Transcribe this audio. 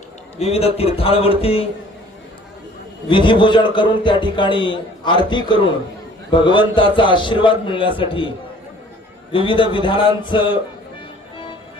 विविध तीर्थांवरती विधिपूजन करून त्या ठिकाणी आरती करून भगवंताचा आशीर्वाद मिळण्यासाठी विविध विधानांचं.